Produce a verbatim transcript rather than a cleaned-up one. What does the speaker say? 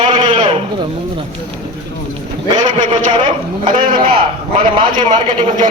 గౌరవనీయులు వేదికపైకి వచ్చారు. అదేవిధంగా మన మాజీ మార్కెటింగ్.